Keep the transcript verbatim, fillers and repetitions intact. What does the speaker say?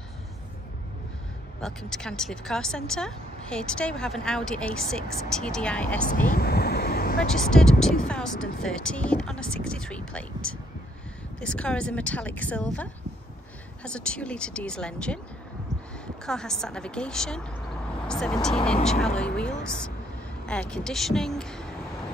Welcome to Cantilever Car Centre. Here today we have an Audi A six T D I S E, registered two thousand thirteen on a sixty-three plate. This car is in metallic silver, has a two litre diesel engine. Car has sat navigation, seventeen inch alloy wheels, air conditioning.